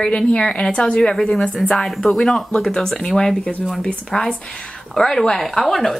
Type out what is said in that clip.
Right in here, and it tells you everything that's inside, but we don't look at those anyway because we want to be surprised right away. I want to know what